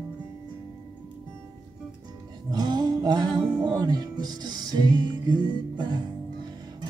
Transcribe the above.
And all I wanted was to say goodbye.